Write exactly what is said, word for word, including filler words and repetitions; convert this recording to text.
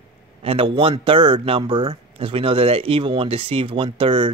And the one-third number, as we know that that evil one deceived one-third.